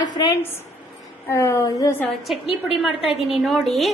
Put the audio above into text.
Friends, ಇದು ಚಟ್ನಿ ಪುಡಿ ಮಾಡ್ತಾ ಇದ್ದೀನಿ ನೋಡಿ.